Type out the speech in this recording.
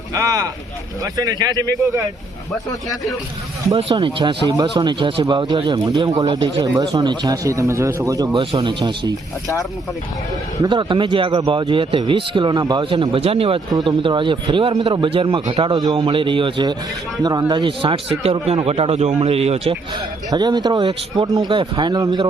હા, 286 મીકો. 286, 286 ભાવ થયો છે. મીડિયમ ક્વોલિટી છે, 286. તમે જોઈ શકો છો, 286. મિત્રો, તમે જે આગળ ભાવ જોઈએ તે 20 કિલોના ભાવ છે અને બજારની વાત કરું તો મિત્રો, આજે ફરીવાર મિત્રો બજારમાં ઘટાડો જોવા મળી રહ્યો છે. મિત્રો, અંદાજિત 60-70 રૂપિયાનો ઘટાડો જોવા મળી રહ્યો છે. હજે મિત્રો, એક્સપોર્ટનું કંઈ ફાઇનલ મિત્રો.